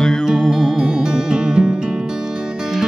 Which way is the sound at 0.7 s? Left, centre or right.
Centre.